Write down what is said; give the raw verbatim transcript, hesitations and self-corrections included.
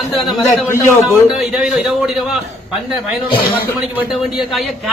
இந்த இரவு இரவோடு இரவா பன்னெண்டு பதினோரு மணி பத்து மணிக்கு வெட்ட வேண்டிய காயை.